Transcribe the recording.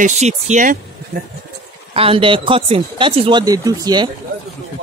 Sheets here and the cutting. That is what they do here.